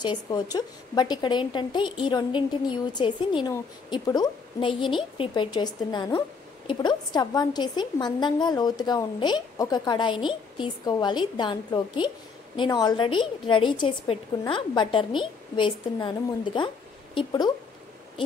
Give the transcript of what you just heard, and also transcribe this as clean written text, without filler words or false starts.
చేసుకోవచ్చు. బట్ ఇక్కడ ఏంటంటే ఈ రెండింటిని యూజ్ చేసి నేను ఇప్పుడు నెయ్యిని ప్రిపేర్ చేస్తున్నాను. ఇప్పుడు స్టవ్ ఆన్ చేసి మందంగా లోతుగా ఉండే ఒక కడాయిని తీసుకోవాలి. దాంట్లోకి నేను ఆల్రెడీ రెడీ చేసి పెట్టుకున్న బటర్ని వేస్తున్నాను ముందుగా. ఇప్పుడు